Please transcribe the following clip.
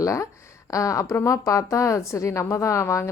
அப்புறமா பார்த்தா சரி நம்ம தான் வாங்க.